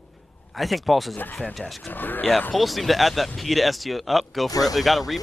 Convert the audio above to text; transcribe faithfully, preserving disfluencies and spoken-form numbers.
I think Pulse is in a fantastic spot. Yeah, Pulse seemed to add that P to S T up. Go for it. We got a